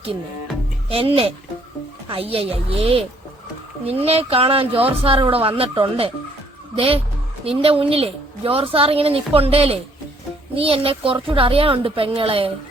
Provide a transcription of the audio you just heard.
എന്നെ അയ്യയ്യേ, നിന്നെ കാണാൻ ജോർജ് സാർ ഇവിടെ വന്നിട്ടുണ്ട്. ദേ നിന്റെ മുന്നിലേ ജോർജ് സാർ ഇങ്ങനെ നിപ്പുണ്ടേലേ. നീ എന്നെ കുറച്ചുകൂടെ അറിയാനുണ്ട് പെങ്ങളെ.